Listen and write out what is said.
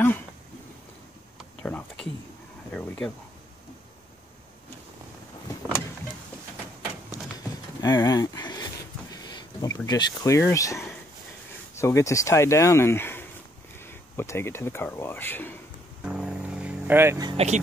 Turn off the key. There we go. Alright. Bumper just clears. So we'll get this tied down and we'll take it to the car wash. Alright, I keep